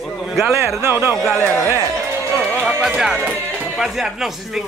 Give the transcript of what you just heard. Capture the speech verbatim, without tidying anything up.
Galera, não, não, galera, é. Ô, ô, rapaziada, rapaziada, não, vocês têm que